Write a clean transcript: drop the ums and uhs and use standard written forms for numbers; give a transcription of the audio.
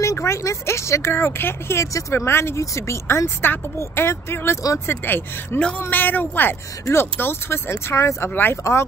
Greatness, it's your girl Kat here, just reminding you to be unstoppable and fearless on today, no matter what. Look, those twists and turns of life are